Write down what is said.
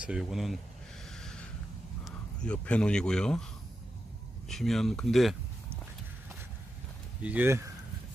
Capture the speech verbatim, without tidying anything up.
요거는 옆에 논이고요. 보시면 근데 이게.